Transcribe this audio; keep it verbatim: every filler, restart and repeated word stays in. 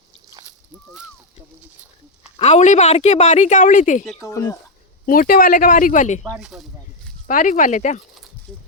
आवळी बारकी बारीक आवळी ते. ते कवळं. मोठे वाले का बारीक वाले? बारीक वाले, बारीक. बारीक वाले त्या.